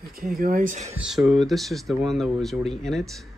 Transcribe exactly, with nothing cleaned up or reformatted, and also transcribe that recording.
Okay guys, so this is the one that was already in it.